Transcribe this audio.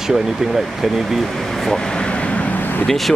Show anything, right? Kennedy Fort. It didn't show.